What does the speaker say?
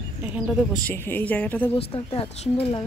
এখানটাতে বসি, এই জায়গাটাতে বসে থাকতে এত সুন্দর লাগে।